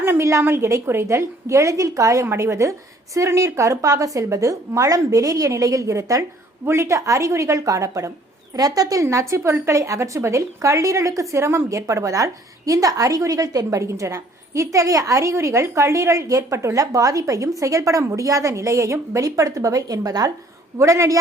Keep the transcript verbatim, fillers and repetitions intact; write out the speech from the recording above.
காரணமில்லாமல் எடை குறைதல், எளிதில் காயமடைவது, சிறுநீர் கருப்பாக செல்வது, மலம் வெளியேறிய நிலையில் இருத்தல் உள்ளிட்ட அறிகுறிகள் காணப்படும். இரத்தத்தில் நச்சுப் பொருட்களை அகற்றுவதில் கல்லீரலுக்கு சிரமம் ஏற்படுவதால் இந்த அறிகுறிகள் தென்படுகின்றன. இத்தகைய அறிகுறிகள் கல்லீரல் ஏற்பட்டுள்ள பாதிப்பையும் செயல்பட முடியாத நிலையையும் வெளிப்படுத்துபவை என்பதால் உடனடியாக.